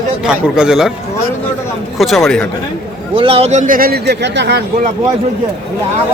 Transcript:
ঠাকুরগাঁ জেলার খোঁচাবাড়ি হাটে। গোলা ওজন দেখালি যে খেতা খান গোলা বয়স হয়েছে।